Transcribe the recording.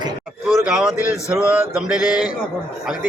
सातपूर गावातील सर्व जमलेले अगदी.